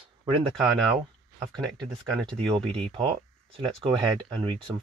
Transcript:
We're in the car now. I've connected the scanner to the OBD port, so let's go ahead and read some